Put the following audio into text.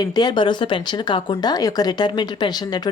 ఎన్టీఆర్ భరోసా pension కాకుండా ఈ యొక్క రిటైర్మెంట్ పెన్షన్.